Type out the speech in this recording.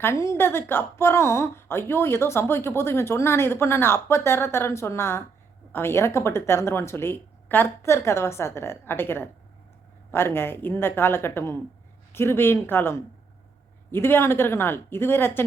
கண்டதுக்கு அப்புறம் ஐயோ ஏதோ சம்பவிக்க போது, இவன் சொன்னானே இது பண்ணானே, அப்போ தரன்னு சொன்னால் அவன் இறக்கப்பட்டு திறந்துருவான்னு சொல்லி கர்த்தர் கதவை சாத்துறார், அடைக்கிறார். பாருங்க, இந்த காலகட்டமும் கிருபையின் காலம். இதுவே அனுக்கிரக நாள், இதுவே ரட்சணிய.